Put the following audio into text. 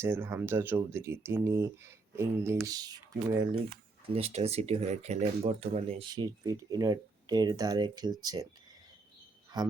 হামজা চৌধুরী। তিনি English Premier League Leicester City হয়ে খেলেন। বর্তমানে শেফিল্ড ইউনাইটেডের ধারে খেলছেন।